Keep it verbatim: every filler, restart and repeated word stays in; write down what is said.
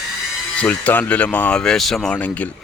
സുൽത്താൻ ഉലമ ആവേശമാണെങ്കിൽ.